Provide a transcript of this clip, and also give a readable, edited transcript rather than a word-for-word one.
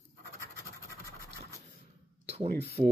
24.